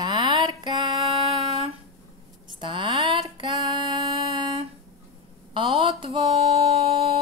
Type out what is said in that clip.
Starka! Starka! Otvor!